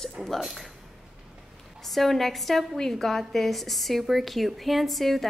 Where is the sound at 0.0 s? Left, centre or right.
Centre.